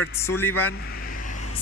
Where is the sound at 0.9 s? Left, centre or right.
Left.